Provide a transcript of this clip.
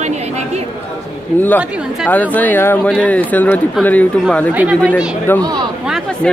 ल आज चाहिँ यहाँ मैले सेलरोटी पोलेर युट्युबमा हालेको थिएँ, दिदीले एकदम।